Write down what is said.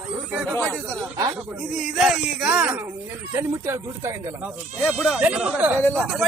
ಇದು ಇದೆ ಈಗ. ತಲೆ ಮುಟ್ಟಿ ದುಡ್ಡು ತಗೊಂಡಿಲ್ಲ. ಏ ಬಿಡು.